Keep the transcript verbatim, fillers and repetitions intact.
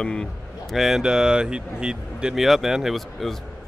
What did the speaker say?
And uh, he he did me up, man. It was it was.